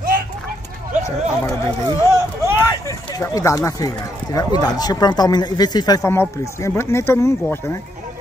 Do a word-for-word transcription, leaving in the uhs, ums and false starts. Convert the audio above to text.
A vaga deles aí. Tiver cuidado na feira. Tiver cuidado. Deixa eu perguntar ao menino e ver se ele vai informar o preço. Lembrando que nem todo mundo gosta, né?